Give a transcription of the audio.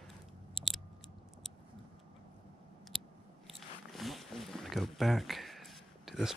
I go back to this.